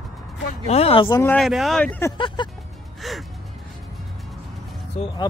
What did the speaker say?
हाँस्नु लाग्यो रे। सो।